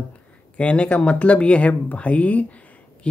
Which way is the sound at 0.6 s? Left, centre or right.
Left.